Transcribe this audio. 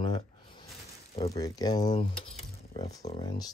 Burberry again. Ralph Lauren.